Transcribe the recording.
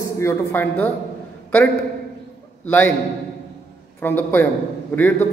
You have to find the correct line from the poem. Read the